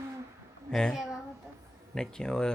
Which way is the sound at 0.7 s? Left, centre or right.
Centre.